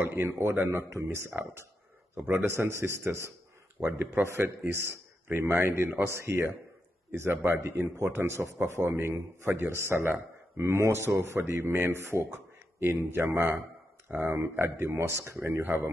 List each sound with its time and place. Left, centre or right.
0.0 s a man's voice: right
3.8 s a man's voice: right